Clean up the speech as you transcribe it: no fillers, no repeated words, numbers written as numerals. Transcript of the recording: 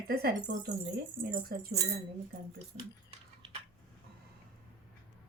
అయితే సరిపోతుంది. మీరు ఒకసారి చూడండి, మీకు కనిపిస్తుంది.